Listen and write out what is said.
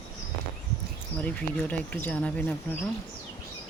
আমার এই ভিডিওটা একটু জানাবেন আপনারা।